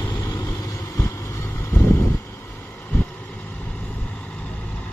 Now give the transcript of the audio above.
(no speech)